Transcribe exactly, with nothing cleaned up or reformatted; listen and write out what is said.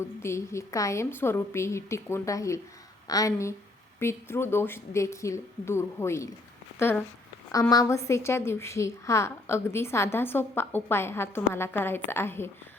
ही कायमस्वरूपी ही टिकून राहील आणि पितृदोष देखील दूर होईल. तर अमावस्येच्या दिवशी हा अगदी साधा सोपा उपाय हा तुम्हाला करायचा आहे.